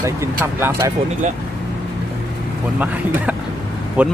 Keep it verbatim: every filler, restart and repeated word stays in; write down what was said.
ได้กินท่ามกลางสายฝนอีกแล้ว ฝนมาอีกแล้ว ฝน